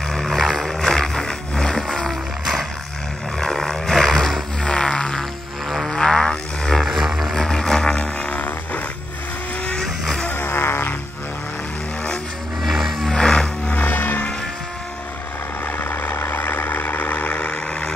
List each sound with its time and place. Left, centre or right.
0.1 s a sound: centre
3.3 s roaring cats: centre
4.6 s music: centre
5.7 s a sound: centre
5.9 s a sound: centre
6.8 s music: centre
7.3 s music: centre
8.0 s a sound: left
9.8 s vehicle: centre
10.3 s music: left
12.6 s music: centre
13.1 s music: centre
13.7 s music: left
15.9 s vehicle: left; by 17.9 s centre